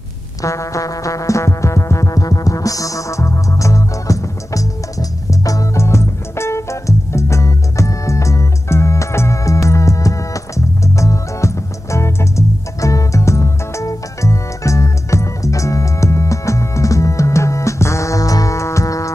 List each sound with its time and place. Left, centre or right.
0.4 s music: left
5.8 s music: left